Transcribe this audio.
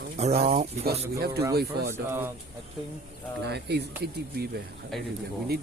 Around. Because we have to wait for the I think 9, 80 people. 80 people. We need.